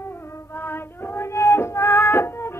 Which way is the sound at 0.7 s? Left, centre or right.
Left.